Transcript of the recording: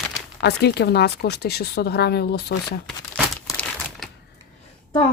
А скільки в нас коштує 600 грамів лосося? Так.